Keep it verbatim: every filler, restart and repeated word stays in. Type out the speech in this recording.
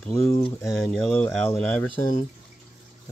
Blue and yellow Allen Iverson.